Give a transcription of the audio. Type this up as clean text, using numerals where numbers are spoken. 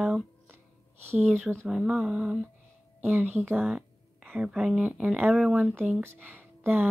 He's with my mom, and he got her pregnant, and everyone thinks that.